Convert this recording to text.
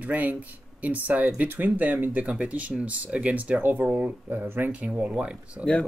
Rank inside between them in the competitions against their overall ranking worldwide. So